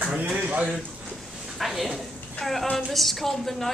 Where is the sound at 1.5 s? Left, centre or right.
Centre.